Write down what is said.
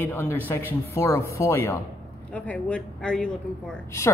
Under Section 4 of FOIA. Okay, what are you looking for? Sure.